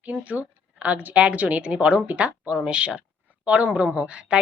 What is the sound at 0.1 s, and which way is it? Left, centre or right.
A woman's voice, right.